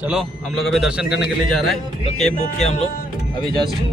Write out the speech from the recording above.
चलो हम लोग अभी दर्शन करने के लिए जा रहे हैं, तो कैब बुक किया हम लोग अभी जस्ट।